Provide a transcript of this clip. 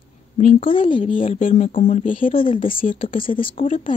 Brincó de alegría al verme como el viajero del desierto que se descubre para.